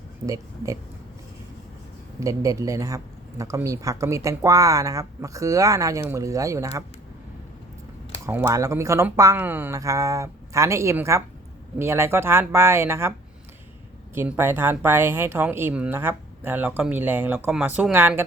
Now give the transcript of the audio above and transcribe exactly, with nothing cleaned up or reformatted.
เด็ดเด็ด เด็ดเด็ดเลยนะครับ แล้วก็มีผักก็มีแตงกวานะครับมะเขือนะยังเหลืออยู่นะครับ ของหวานแล้วก็มีขนมปังนะครับ ทานให้อิ่มครับ มีอะไรก็ทานไปนะครับ กินไปทานไปให้ท้องอิ่มนะครับ แล้วเราก็มีแรงเราก็มาสู้งานกัน